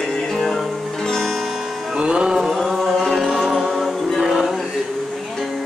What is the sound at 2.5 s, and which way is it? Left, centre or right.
Chant, centre.